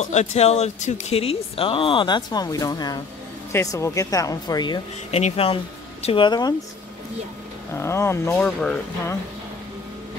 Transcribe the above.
A Tale of Two Kitties? Oh, that's one we don't have. Okay, so we'll get that one for you. And you found two other ones? Yeah. Oh, Norbert, huh?